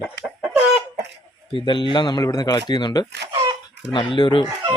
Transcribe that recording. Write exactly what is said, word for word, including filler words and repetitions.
അപ്പോൾ ഇതെല്ലാം നമ്മൾ ഇവിടുന്ന് കളക്ട് ചെയ്യുന്നുണ്ട്. ഒരു നല്ലൊരു.